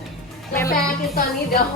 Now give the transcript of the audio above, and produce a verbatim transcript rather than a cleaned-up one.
กาแฟกินตอนนี้เดี๋ยว